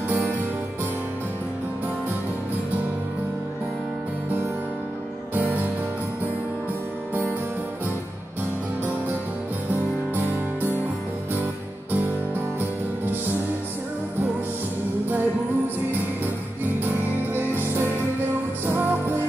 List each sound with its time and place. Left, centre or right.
0.1 s music: right
5.3 s music: right
9.7 s music: right
11.9 s music: right
16.8 s music: right